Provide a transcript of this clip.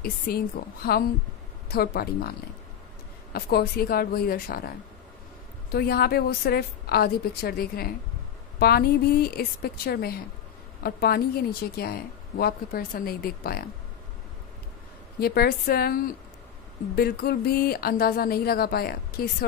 इस सीन को हम थर्ड पार्टी मान लें। ऑफ कोर्स ये कार्ड वही दर्शा रहा है। तो यहाँ पे वो सिर्फ आधी पिक्चर देख रहे हैं, पानी भी इस पिक्चर में है और पानी के नीचे क्या है वो आपके पर्सन नहीं देख पाया। ये पर्सन बिल्कुल भी अंदाज़ा नहीं लगा पाया कि।